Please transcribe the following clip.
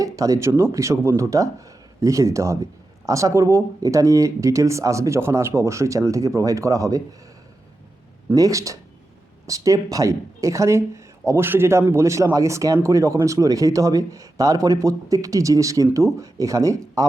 তাদের জন্য কৃষক বন্ধুটা লিখে দিতে হবে। আশা করব এটা নিয়ে ডিটেলস আসবে, যখন আসবে অবশ্যই চ্যানেল থেকে প্রোভাইড করা হবে। নেক্সট স্টেপ 5, এখানে অবশ্যই যেটা আমি বলেছিলাম আগে স্ক্যান করে ডকুমেন্টসগুলো রেখে দিতে হবে, তারপরে প্রত্যেকটি জিনিস কিন্তু এখানে।